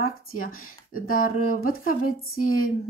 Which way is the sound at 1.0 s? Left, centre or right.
Left.